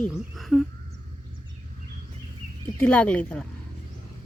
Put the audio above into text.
किती लागले त्याला.